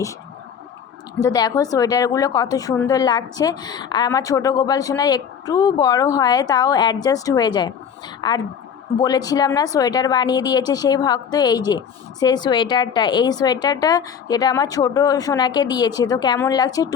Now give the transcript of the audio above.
তো দেখো সোয়েটারগুলো কত সুন্দর লাগছে। আর আমার ছোটো গোপাল সোনার একটু বড় হয়, তাও অ্যাডজাস্ট হয়ে যায়। আর বলেছিলাম না সোয়েটার বানিয়ে দিয়েছে সেই ভক্ত, এই যে সেই সোয়েটারটা, এই সোয়েটারটা এটা আমার ছোটো সোনাকে দিয়েছে। তো কেমন লাগছে?